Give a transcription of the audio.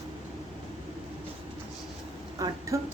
8۔